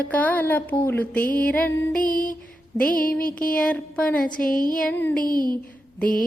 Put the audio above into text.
రకాల పూలు తేరండి, దేవికి అర్పణ చెయ్యండి.